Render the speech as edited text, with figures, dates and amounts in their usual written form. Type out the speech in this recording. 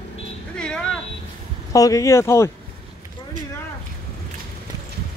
Cái gì nữa? Thôi cái kia thôi. Có cái gì nữa?